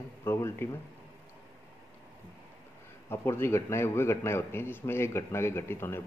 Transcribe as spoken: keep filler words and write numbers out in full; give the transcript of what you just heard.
Probability में। अपवर्जी घटनाएं वे घटनाएं होती हैं जिसमें एक घटना के घटित होने।